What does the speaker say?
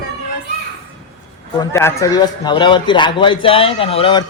कोणत्या आजचा दिवस नवऱ्यावरती रागवायचा आहे का नवऱ्यावरती?